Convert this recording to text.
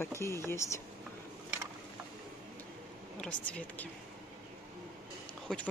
Какие есть расцветки. Хоть в